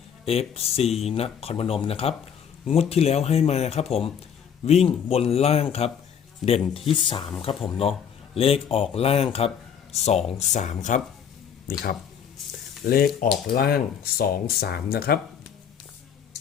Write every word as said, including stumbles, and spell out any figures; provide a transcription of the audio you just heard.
FC นครพนมนะครับ งวดที่แล้วให้มาครับผมวิ่งบนล่างครับ เด่นที่ สาม ครับผมเนาะเลขออกล่างครับ สอง สาม ครับ นี่ครับ เลขออกล่าง สอง สาม นะครับ